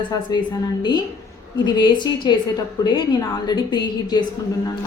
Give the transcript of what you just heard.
Sauce వేసానండి. ఇది వేసి చేసేటప్పుడే నేను already pre heat చేసుకుంటున్నాను.